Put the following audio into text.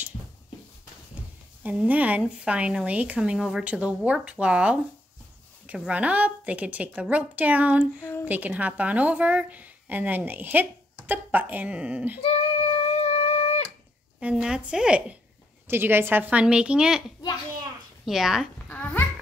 And then finally, coming over to the warped wall, they can run up, they can take the rope down, they can hop on over, and then they hit the button. And that's it. Did you guys have fun making it? Yeah. Yeah? Uh-huh.